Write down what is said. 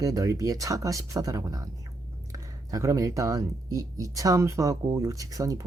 넓이의 차가 14다라고 나왔네요. 자, 그러면 일단 이 2차 함수하고 요 직선이